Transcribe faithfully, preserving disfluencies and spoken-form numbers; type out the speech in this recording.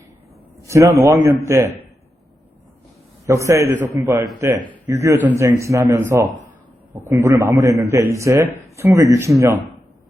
지난 오 학년 때 역사에 대해서 공부할 때 육이오 전쟁 지나면서 공부를 마무리했는데 이제 천구백육십 년.